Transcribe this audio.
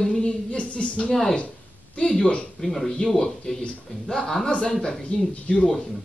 Я стесняюсь. Ты идешь, к примеру, ЕОТ у тебя есть какая-нибудь, да, а она занята каким-нибудь Ерохиным.